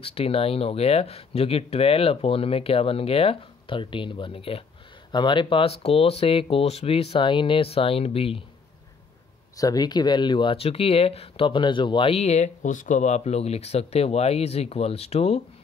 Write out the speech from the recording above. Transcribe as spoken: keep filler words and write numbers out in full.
Sixty nine हो गया, जो कि ट्वेल्व अपॉन में क्या बन गया, थर्टीन बन गया। हमारे पास cos A, cos B, sine A, sine B सभी की वैल्यू आ चुकी है। तो अपना जो y है उसको अब आप लोग लिख सकते हैं y is equals to.